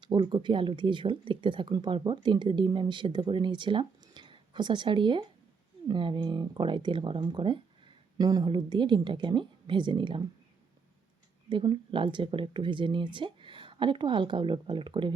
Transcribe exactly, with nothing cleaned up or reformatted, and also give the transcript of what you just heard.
ওলকপি আলু দিয়ে ঝোল। দেখতে থাকুন পরপর। তিনটে ডিম আমি সেদ্ধ করে নিয়েছিলাম, খোসা ছাড়িয়ে আমি কড়াই তেল গরম করে নুন হলুদ দিয়ে ডিমটাকে আমি ভেজে নিলাম। দেখুন লালচে করে একটু ভেজে নিয়েছি, আর একটু হালকা উলট পালট করে।